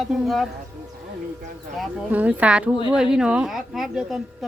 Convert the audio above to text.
ธุครับ ครับผม สาธุด้วยพี่น้อง ครับครับเดี๋ยวตอน